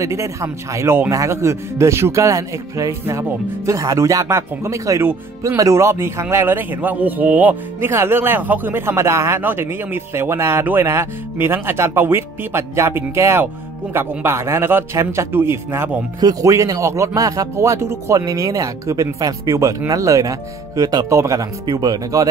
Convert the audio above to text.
ที่ได้ทำฉายโรงนะฮะก็คือ The Sugarland Express นะครับผมซึ่งหาดูยากมากผมก็ไม่เคยดูเพิ่งมาดูรอบนี้ครั้งแรกแล้วได้เห็นว่าโอ้โหนี่ขนาดเรื่องแรกของเขาคือไม่ธรรมดาฮะนอกจากนี้ยังมีเสวนาด้วยนะฮะมีทั้งอาจารย์ประวิทย์พี่ปรัชญาปิ่นแก้วผู้กำกับองค์บากนะแล้วก็แชมป์จัดดูอิสนะครับผมคือคุยกันอย่างออกรถมากครับเพราะว่าทุกๆคนในนี้เนี่ยคือเป็นแฟนสปิลเบิร์กทั้งนั้นเลยนะคือเติบโตมากับหนังสปิลเบิร์กนะก็ได้